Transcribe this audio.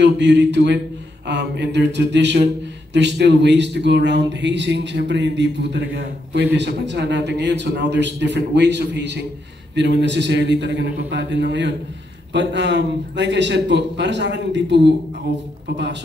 Beauty to it in their tradition. There's still ways to go around hazing. Siyempre, hindi po talaga pwede sa bansa natin ngayon. So now there's different ways of hazing. Hindi naman necessarily talaga nagpa-paddle na ngayon. But like I said po, para sa akin, hindi po ako papasok.